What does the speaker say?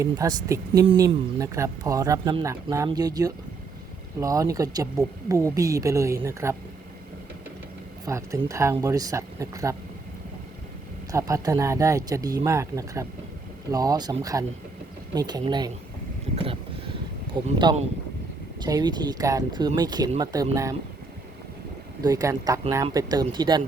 เป็นพลาสติกนิ่มๆนะครับ พอรับน้ำหนักน้ำเยอะๆ ล้อนี่ก็จะบุบบูบี้ไปเลยนะครับ ฝากถึงทางบริษัทนะครับ ถ้าพัฒนาได้จะดีมากนะครับ ล้อสำคัญไม่แข็งแรงนะครับ ผมต้องใช้วิธีการคือไม่เข็นมาเติมน้ำโดยการตักน้ำไปเติมที่ด้าน